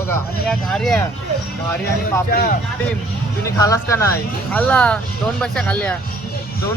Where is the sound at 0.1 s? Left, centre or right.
Centre.